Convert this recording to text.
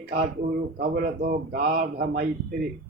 కాటూరు కవులతో గాఢ మైత్రి.